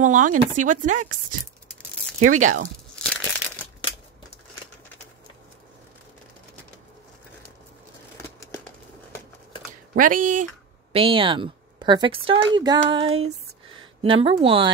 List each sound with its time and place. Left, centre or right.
0.0 s speech: right
2.3 s speech: right
3.0 s crumpling: centre
9.9 s speech: right
10.9 s a woman's voice: right